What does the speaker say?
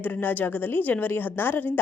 ಎದುರಿನ ಜಾಗದಲ್ಲಿ ಜನವರಿ 16ರಿಂದ.